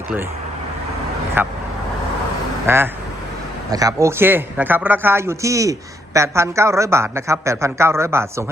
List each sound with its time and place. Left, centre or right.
1.4 s speech: right
2.6 s speech: right
3.7 s speech: right
4.2 s speech: right